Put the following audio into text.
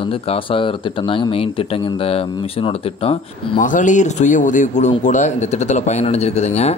வந்து காசாகிற திட்டம் தாங்க மெயின் திட்டங்க இந்த மிஷினோட திட்டம். மகளிர் சுய உதவிக்குழுவும் கூட இந்த திட்டத்தில் பயனடைஞ்சிருக்குதுங்க.